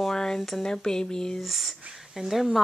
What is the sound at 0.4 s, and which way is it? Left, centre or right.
Speech, centre.